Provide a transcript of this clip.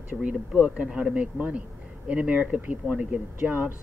To read a book on how to make money. In America, people want to get a job.